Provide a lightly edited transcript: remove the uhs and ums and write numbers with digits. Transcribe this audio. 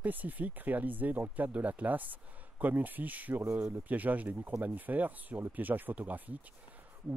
Spécifiques réalisées dans le cadre de l'Atlas, comme une fiche sur le piégeage des micromammifères, sur le piégeage photographique, ou